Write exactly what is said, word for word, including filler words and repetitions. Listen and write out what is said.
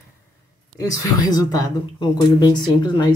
Esse foi o resultado, uma coisa bem simples, mas...